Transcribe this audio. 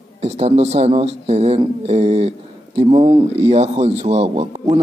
Estando sanos, le den limón y ajo en su agua.